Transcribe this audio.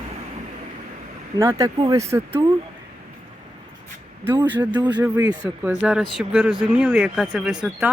На таку висоту дуже-дуже високо. Зараз, щоб ви розуміли, яка це висота.